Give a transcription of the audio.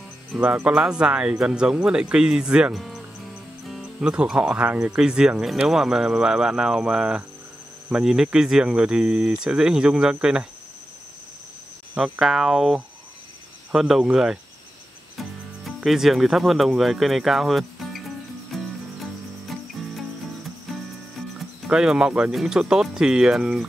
Và có lá dài gần giống với lại cây giềng. Nó thuộc họ hàng như cây giềng ấy. Nếu mà bạn nào mà nhìn thấy cây giềng rồi thì sẽ dễ hình dung ra cây này. Nó cao hơn đầu người. Cây giềng thì thấp hơn đầu người, cây này cao hơn. Cây mà mọc ở những chỗ tốt thì